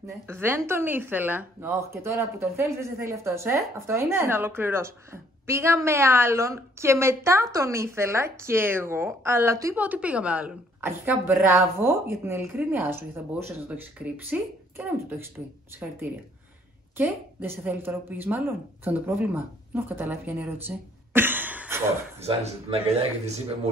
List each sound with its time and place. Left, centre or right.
0.3 s a woman's voice: centre
16.9 s a woman's voice: centre
22.2 s speech: right